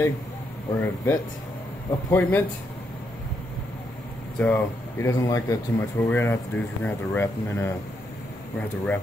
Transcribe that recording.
Or a vet appointment. So he doesn't like that too much. What we're gonna have to do is we're gonna have to wrap him in a, we're gonna have to wrap